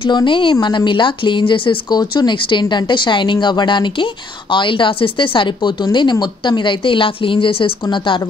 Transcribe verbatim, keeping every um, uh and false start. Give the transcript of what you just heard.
ఇంట్లోనే మనం ఇలా క్లీన్ చేసేసుకోవచ్చు. నెక్స్ట్ ఏంటంటే షైనింగ్ అవ్వడానికి ఆయిల్ రాసేస్తే సరిపోతుంది. నేను మొత్తం ఇదైతే ఇలా క్లీన్ చేసేసుకున్న తర్వాత.